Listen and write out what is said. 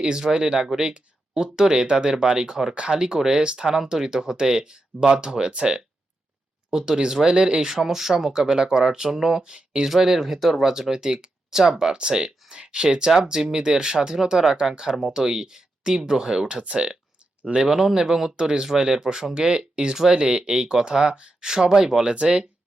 Israeli নাগরিক উত্তরে তাদের বাড়িঘর খালি করে স্থানান্তরিত হতে বাধ্য হয়েছে। উত্তর ইসরায়েলের এই সমস্যা মোকাবেলা করার জন্য ইসরায়েলের ভেতর রাজনৈতিক চাপ বাড়ছে। সেই চাপ জিম্মিদের স্বাধীনতার আকাঙ্ক্ষার মতোই তীব্র হয়ে উঠেছে। লেবানন এবং উত্তর ইসরায়েলের প্রসঙ্গে ইসরায়েলে এই কথা সবাই বলে যে,